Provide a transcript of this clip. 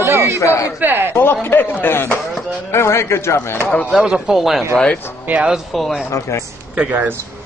No, you call me fat. Well, okay then. Anyway, hey, good job, man. That was a full land, right? Yeah, that was a full land. Okay. Okay, guys.